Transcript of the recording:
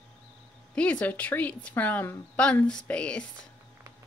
These are treats from Bunspace.